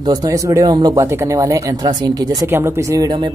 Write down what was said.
दोस्तों इस वीडियो में हम लोग बातें करने वाले हैं एंथ्रासीन की। जैसे कि हम लोग पिछली वीडियो में